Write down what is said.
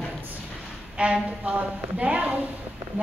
And now.